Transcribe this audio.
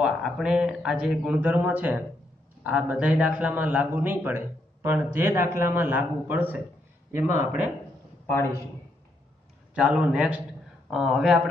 આપણે આ જે ગુણધર્મ છે આ બધાય દાખલામાં લાગુ નહીં પડે, પણ જે દાખલામાં લાગુ પડશે એમાં આપણે પાડીશું. ચાલો નેક્સ્ટ, હવે આપણે.